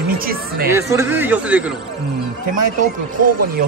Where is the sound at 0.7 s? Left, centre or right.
Centre.